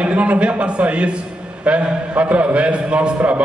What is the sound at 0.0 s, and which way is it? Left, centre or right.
A man's voice, right.